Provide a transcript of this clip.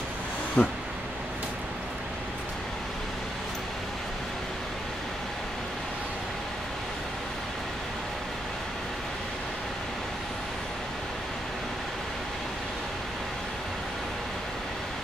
Huh.